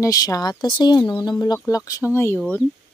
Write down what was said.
Na siya. Tapos ayan o, namulaklak siya ngayon.